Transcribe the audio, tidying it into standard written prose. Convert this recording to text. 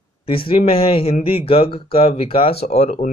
तीसरी में है हिंदी गद्य का विकास और।